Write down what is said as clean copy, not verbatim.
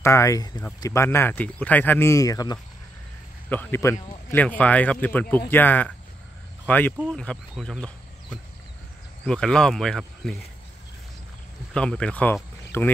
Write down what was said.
ต่ายนะครับ ตี้บ้านนาตี้อุทัยธานีครับเนาะ นี่เปิ้นเลี้ยงควายครับ นี่เปิ้นปลูกหญ้า ควายอยู่ปู๊นครับ คุณผู้ชมเนาะ นี่เปิ้นก็ล้อมไว้ครับ นี่ ล้อมไว้เป๋นคอก ตรงนี